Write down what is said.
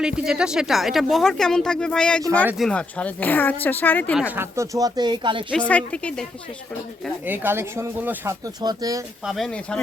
Quality যেটা সেটা। এটা বহর কেমন থাকবে ভাইয়া এগুলো? 3.5 হাত, 3.5 হাত। আচ্ছা, 3.5 হাত। সাতশো ছোঁয়াতে এই কালেকশন, এই সাইড থেকেই দেখে শেষ করে দিতেন। এই কালেকশনগুলো সাতশো ছোঁয়াতে পাবেন। এছাড়া।